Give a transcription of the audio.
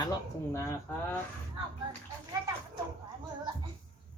เลาะทุ่งนาครับ เอาก็จับประตูหลายมือละ